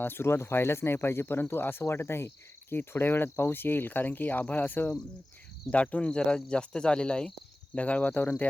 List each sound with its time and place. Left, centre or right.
0.0 s speech: left; by 7.3 s centre
7.8 s cricket: left